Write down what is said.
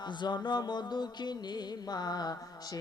জনম দুঃখিনী মা।